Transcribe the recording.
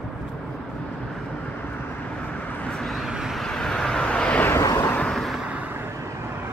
(no speech)